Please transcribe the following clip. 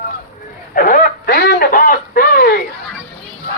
Vote দিন বাঁচতে।